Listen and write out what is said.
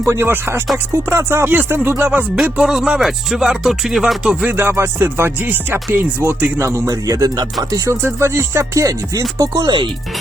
Ponieważ hashtag współpraca, jestem tu dla Was, by porozmawiać, czy warto, czy nie warto wydawać te 25 zł na numer 1 na 2025, więc po kolei.